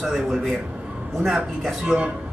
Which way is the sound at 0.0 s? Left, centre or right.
Centre.